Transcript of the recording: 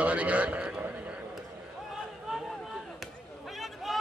Very good.